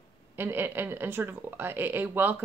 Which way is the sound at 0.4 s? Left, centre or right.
Right.